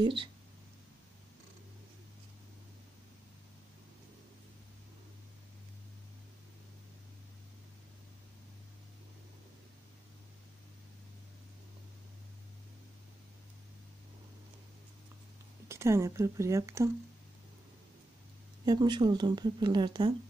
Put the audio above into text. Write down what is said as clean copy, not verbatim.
1, 2 tane pırpır yaptım. Yapmış olduğum pırpırlardan.